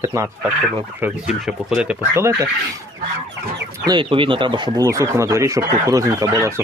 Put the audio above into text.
15, так, щоб всім ще походити, постелити. Ну і відповідно треба, щоб було сухо на дворі, щоб кукурузинка була суха.